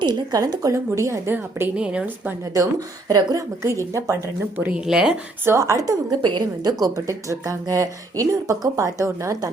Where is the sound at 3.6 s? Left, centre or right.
Right.